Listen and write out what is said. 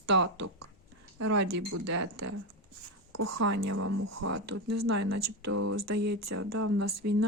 Достаток. Раді будете. Кохання вам у хату. Не знаю, начебто, здається, да, в нас війна.